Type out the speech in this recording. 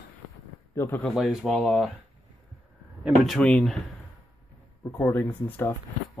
Dill pickle Lay's while in between recordings and stuff.